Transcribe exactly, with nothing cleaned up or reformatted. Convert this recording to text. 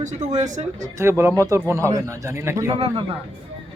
ওর থেকে বড় লম্বা তোর বোন হবে না, জানি না কি হবে। না না না।